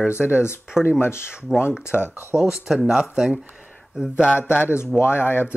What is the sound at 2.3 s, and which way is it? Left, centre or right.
Speech, centre.